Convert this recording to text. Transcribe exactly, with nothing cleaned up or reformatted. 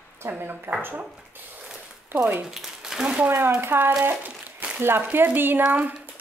Che a me non piacciono. Poi non può mai mancare la piadina.